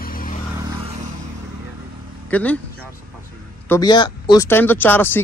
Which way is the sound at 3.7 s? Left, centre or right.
Centre.